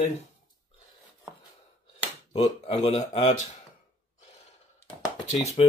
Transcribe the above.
But I'm going to add a teaspoon.